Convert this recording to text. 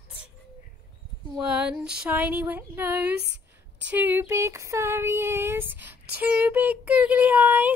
One shiny wet nose, two big furry ears, two big googly eyes.